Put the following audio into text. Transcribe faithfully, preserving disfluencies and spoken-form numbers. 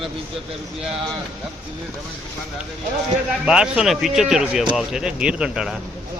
પિંચોતેર રૂપિયા. બારસો ને પિચોતેર રૂપિયા ભાવ છે તે ગીર કંટાળા.